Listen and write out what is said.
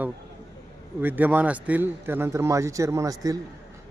विद्यमान असतील, त्यानंतर माजी चेअरमन असतील.